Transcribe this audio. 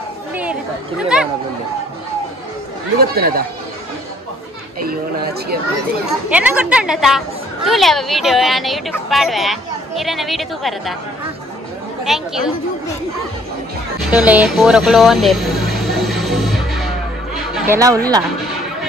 ಗೊತ್ತನದ ಅಯ್ಯೋ ನಾಚಿಕೆ. ಎನ್ನ ಗೊತ್ತುಂಡತಾ ತೂಲೆ ವಿಡಿಯೋ ನಾನು ಯೂಟ್ಯೂಬ್ ಪಾಡುವೆ ಇರನ ವಿಡಿಯೋ ತೂ ಬರದಾ. Thank you. ತುಲೆ ಪೂರ ಕುಲೋಂದೇರು ಕೆಲ ಉಲ್ಲ.